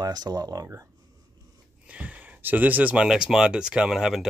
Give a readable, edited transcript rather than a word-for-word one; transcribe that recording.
Last a lot longer. So this is my next mod that's coming. I haven't done